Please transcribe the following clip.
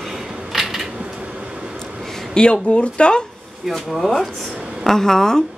Jogurto. Jogurt. Aha.